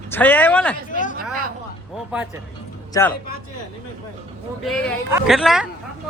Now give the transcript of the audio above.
6 આવ્યો ને? હું 5. ચાલો, કેટલા?